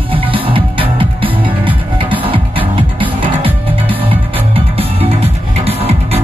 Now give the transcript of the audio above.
(no speech)